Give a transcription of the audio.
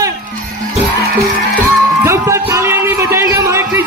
जब तक तालियां नहीं बजाएंगे माइक नहीं।